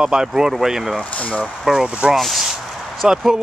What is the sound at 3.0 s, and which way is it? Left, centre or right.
Speech, centre.